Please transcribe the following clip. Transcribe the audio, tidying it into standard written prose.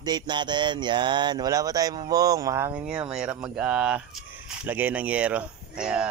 Update natin, yan. Wala pa tayong bubong. Mahangin ngayon, mahirap mag lagay ng yero. Kaya